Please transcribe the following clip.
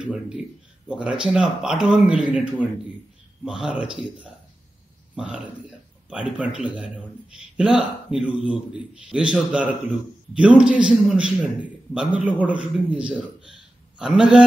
ఒక రచనా పాఠవం కలిగినటువంటి మహారచయిత మహారథి గారు. పాడి పంటలు కానివ్వండి, ఇలా నిలువు దోపిడి, దేశోద్ధారకులు, దేవుడు చేసిన మనుషులండి. బందర్లో కూడా షూటింగ్ చేశారు. అన్నగారు.